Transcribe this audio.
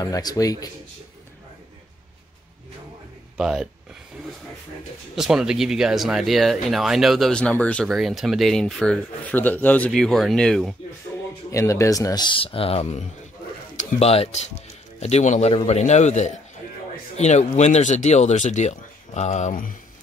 Next week. But just wanted to give you guys an idea. You know, I know those numbers are very intimidating for those of you who are new in the business. But I do want to let everybody know that, you know, when there's a deal, there's a deal.